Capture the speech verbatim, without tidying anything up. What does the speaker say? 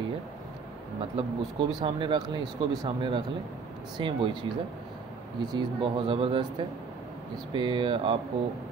है, मतलब उसको भी सामने रख लें, इसको भी सामने रख लें, सेम वही चीज़ है। ये चीज़ बहुत ज़बरदस्त है। इस पर आपको।